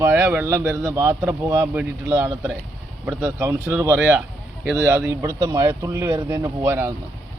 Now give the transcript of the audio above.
മഴ വെള്ളം വരുന്നത് മാത്രം പോകാൻ വേണ്ടിയിട്ടുള്ളതാണത്രേ. ഇവിടുത്തെ കൗൺസിലർ പറയാ അത് ഇവിടുത്തെ മഴത്തുള്ളി വരുന്നതിന് പോകാനാണെന്ന്.